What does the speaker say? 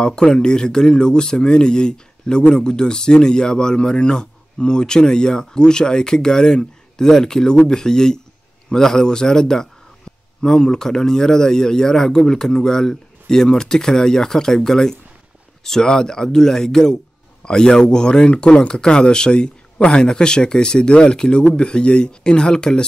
Kulan dhiirigelin loogu sameynayey laguna guddoonsiinaya abaalmarino muujinaya guusha ay ka gaareen dadaalkii lagu bixiyey. Madaxda wasaaradda, maamulka dhalinyarada iyo ciyaaraha gobolka Nugaal iyo marti kale ayaa ka qayb galay. Sucaad Cabdulaahi Galow ayaa ugu horeyn kulanka ka hadashay, waxayna ka sheekaysay dadaalkii lagu bixiyey in halka la.